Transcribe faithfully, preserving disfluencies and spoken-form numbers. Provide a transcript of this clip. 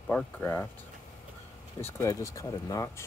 Bark graft. Basically, I just cut a notch.